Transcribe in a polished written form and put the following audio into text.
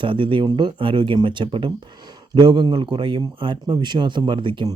സാധ്യതയുണ്ട്. ആരോഗ്യം മെച്ചപ്പെടും. രോഗങ്ങൾ കുറയും. ആത്മവിശ്വാസം വർദ്ധിക്കും.